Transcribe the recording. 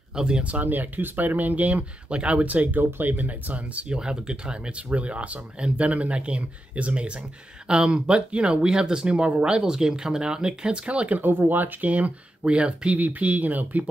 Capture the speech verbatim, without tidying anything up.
of the Insomniac two Spider-Man game, like I would say go play Midnight Suns. You'll have a good time. It's really awesome. And Venom in that game is amazing. Um, but, you know, we have this new Marvel Rivals game coming out, and it, it's kinda like an Overwatch game where you have P V P, you know, people